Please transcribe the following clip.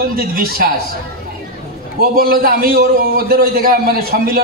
রঞ্জিত বিশ্বাস ও বললো যে আমি ওদের ওই জায়গায় মানে সম্মিলন।